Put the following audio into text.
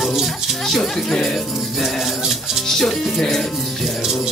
Shut the curtains now, shut the curtains, Joe.